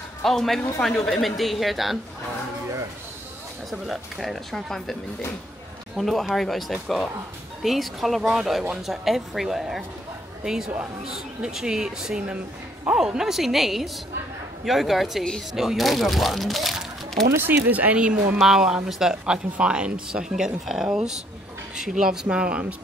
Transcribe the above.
Oh, maybe we'll find your vitamin D here, Dan. Oh, yes. Let's have a look. Okay, let's try and find vitamin D. Wonder what Haribos they've got. These Colorado ones are everywhere. These ones. Literally seen them. Oh, I've never seen these. Yogurties. Little yogurt ones. I want to see if there's any more Maoams that I can find so I can get them for Els. She loves Maoams.